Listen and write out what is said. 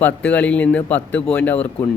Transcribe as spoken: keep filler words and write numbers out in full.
പത്ത് കളിയിൽ നിന്ന് പത്ത് പോയിന്റ് അവർക്കുണ്ട്.